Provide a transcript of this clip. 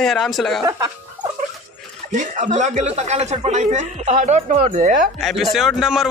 आराम से लगाओ। फिर अब लग गेलो त काले छटपटाई थे। हटो तो दे। Episode number.